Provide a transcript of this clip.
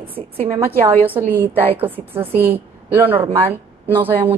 Sí, sí me maquillaba yo solita y cositas así, lo normal. No sabía mucho.